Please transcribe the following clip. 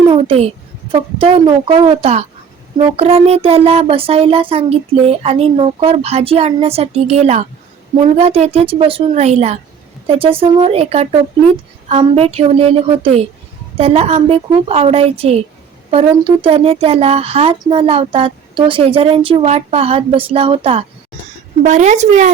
नव्हते, फक्त नोकर होता. नोकराने त्याला बसायला सांगितले आणि नोकर भाजी आणण्यासाठी गेला. मुलगा तेथेच बसून राहिला. त्याच्यासमोर एका टोपलीत आंबे ठेवलेले होते. त्याला आंबे खूप आवडायचे, परंतु त्याने त्याला हात न लावता तो शेजाऱ्यांची वाट पाहत बसला होता. बऱ्याच वेळाने.